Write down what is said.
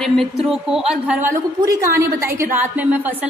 मित्रों को और घर वालों को पूरी कहानी बताई कि रात में मैं फसल।